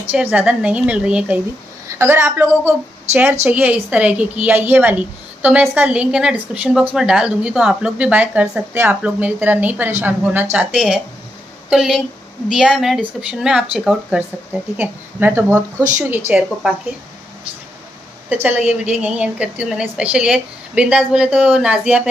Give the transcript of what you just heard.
Chair ज़्यादा नहीं मिल रही है कहीं भी। अगर आप लोगों को चेयर चाहिए इस तरह की या ये वाली, तो मैं इसका लिंक है ना डिस्क्रिप्शन बॉक्स में डाल दूंगी, तो आप लोग भी बाय कर सकते हैं। आप लोग मेरी तरह नहीं परेशान होना चाहते हैं तो लिंक दिया है मैंने डिस्क्रिप्शन में, आप चेकआउट कर सकते हैं, ठीक है। मैं तो बहुत खुश हूँ ये चेयर को पाके। तो चलो ये वीडियो यहीं एंड करती हूँ। मैंने स्पेशल ये बिंदास बोले तो नाजिया पे।